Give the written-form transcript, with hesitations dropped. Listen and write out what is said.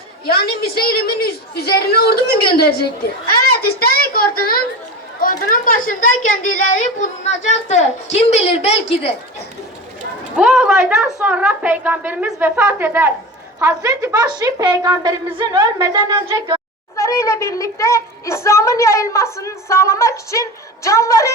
Yani Müseylim'in üzerine ordu mu gönderecekti? Evet, üstelik ordunun başında kendileri bulunacaktı. Kim bilir, belki de. Bu olaydan sonra Peygamberimiz vefat eder. Hazreti Vahşi Peygamberimizin ölmeden önce ile birlikte İslam'ın yayılmasını sağlamak için canları